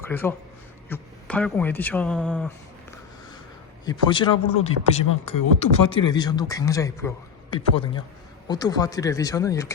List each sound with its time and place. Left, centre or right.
0.0 s a man's voice: centre
3.8 s speech: centre
5.3 s speech: left
5.9 s speech: centre